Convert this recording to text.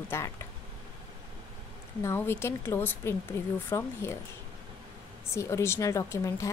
That. Now we can close print preview from here. See, original document.